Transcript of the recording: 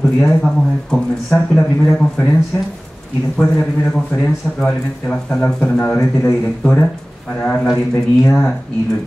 Autoridades, vamos a comenzar con la primera conferencia y después de la primera conferencia probablemente va a estar la doctora Navarrete, la directora, para dar la bienvenida y